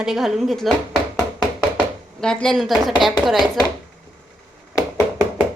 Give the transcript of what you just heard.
घालून घेतलं. घातल्यानंतर असं टॅप करायचं.